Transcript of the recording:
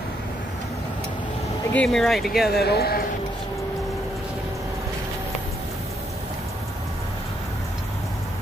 It get me right together though.